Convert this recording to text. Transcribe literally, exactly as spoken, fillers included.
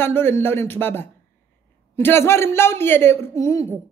Lolo nilaule mtu baba. Mtu lazima rimlaulie de Mungu.